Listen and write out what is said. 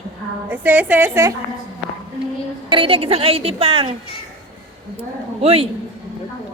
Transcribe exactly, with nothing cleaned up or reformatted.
Ese, ese, ese. Ready, isang I D pang. Uy.